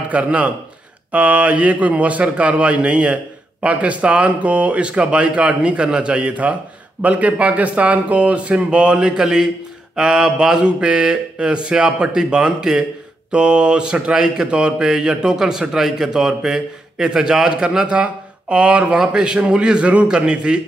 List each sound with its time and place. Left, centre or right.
0.1 s a man's voice: right